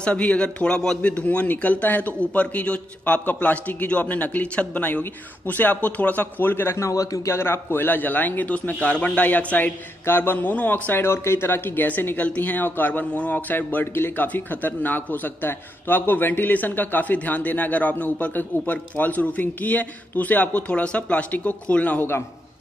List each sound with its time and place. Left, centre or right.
0.0 s a man's voice: centre
1.0 s speech: left
6.9 s a man's voice: left
7.3 s speech: left
8.7 s speech: centre
10.0 s speech: left
10.9 s speech: left